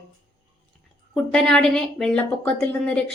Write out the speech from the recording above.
കുട്ടനാടിനെ വെള്ളപ്പൊക്കത്തിൽ നിന്ന്.